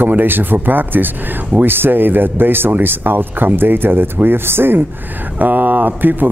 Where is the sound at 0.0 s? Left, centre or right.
Right.